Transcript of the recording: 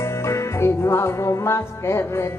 Y no hago más que.